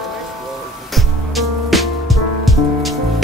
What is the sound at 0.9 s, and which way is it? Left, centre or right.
Music, centre.